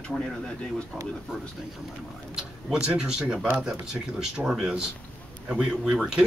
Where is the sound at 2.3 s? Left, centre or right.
Centre.